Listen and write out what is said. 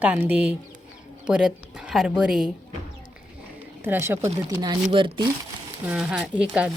कांदे, परत हरभरे, तर अशा पद्धतीनं. आणि वरती हा हे.